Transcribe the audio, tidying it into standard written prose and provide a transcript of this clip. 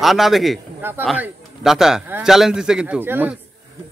আর না দেখি দাতা চ্যালেঞ্জ দিছে কিন্তু।